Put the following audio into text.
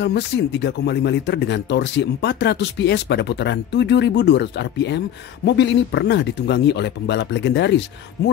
Mesin 3,5 liter dengan torsi 400 PS pada putaran 7200 RPM, mobil ini pernah ditunggangi oleh pembalap legendaris.